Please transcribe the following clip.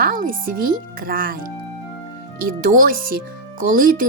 Свій край. І досі, коли ти